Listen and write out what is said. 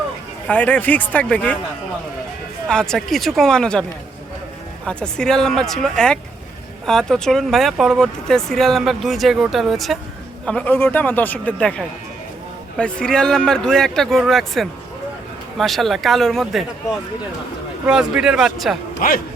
আর এটা ফিক্স থাকবে কি? না, কমানো যাবে। আচ্ছা, কিছু কমানো যাবে। আচ্ছা, সিরিয়াল নাম্বার ছিল 1। তো চলুন ভাইয়া, পরবর্তীতে সিরিয়াল নাম্বার 2 যে গরুটা রয়েছে আমরা ওই গরুটা আমার দর্শকদের দেখাই। ভাই, সিরিয়াল নাম্বার 2 একটা গরু রাখছেন, মাশাল্লাহ, কালোর মধ্যে। ক্রস বিটের বাচ্চা ভাই। ক্রস বিটের বাচ্চা।